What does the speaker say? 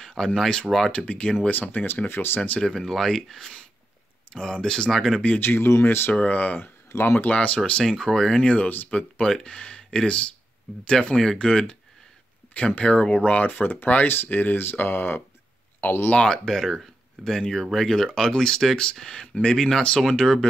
A nice rod to begin with, something that's going to feel sensitive and light. This is not going to be a G Loomis or a Lamiglas or a St. Croix or any of those, but it is definitely a good comparable rod for the price. It is a lot better than your regular ugly sticks. Maybe not so in durability.